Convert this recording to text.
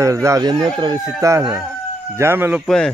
Verdad, viene otro a visitarla. Llámelo pues.